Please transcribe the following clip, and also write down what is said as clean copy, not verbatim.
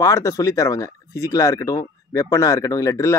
பாடத்தை சொல்லித் தரவங்க, ஃபிசிக்கலாக இருக்கட்டும், வெப்பனாக இருக்கட்டும், இல்லை ட்ரில்லாக.